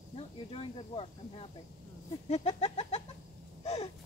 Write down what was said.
No, you're doing good work. I'm happy.